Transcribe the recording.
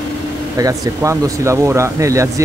Ragazzi, quando si lavora nelle aziende.